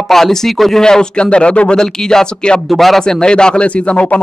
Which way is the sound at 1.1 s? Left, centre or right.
Left.